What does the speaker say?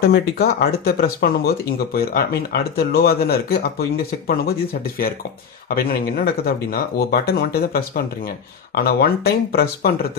ஆட்டோமேட்டிக்காக அடுத்த ப்ரெஸ் பண்ணும்போது இங்கே போயிடும். ஐ மீன் அடுத்த லோவாக தானே இருக்குது. அப்போ இங்கே செக் பண்ணும்போது இது சாட்டிஸ்ஃபையாக இருக்கும். அப்போ என்ன நீங்கள் என்ன நடக்குது அப்படின்னா, ஒரு button one time தான் ப்ரெஸ் பண்ணுறீங்க. ஆனால் one time press பண்ணுறதுக்கு.